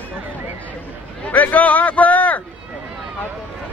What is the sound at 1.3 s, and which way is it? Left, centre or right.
A man's voice, left.